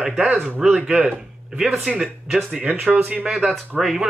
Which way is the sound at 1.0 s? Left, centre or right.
Centre.